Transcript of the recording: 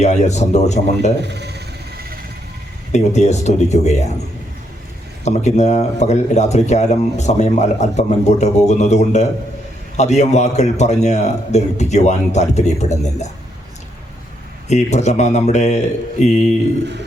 സന്തോഷമുണ്ട്. ദൈവത്തെ സ്തുതിക്കുകയാണ്. നമുക്കിന്ന് പകൽ രാത്രിക്കാലം സമയം അല്പം മുൻപോട്ട് പോകുന്നതുകൊണ്ട് അധികം വാക്കുകൾ പറഞ്ഞ് ദീർഘിപ്പിക്കുവാൻ താല്പര്യപ്പെടുന്നില്ല. ഈ പ്രഥമ നമ്മുടെ ഈ